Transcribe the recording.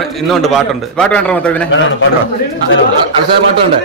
ഇന്നുണ്ട് പാട്ടുണ്ട്. പാട്ട് വേണ്ട മൊത്തം പിന്നെ പാട്ടുണ്ട്.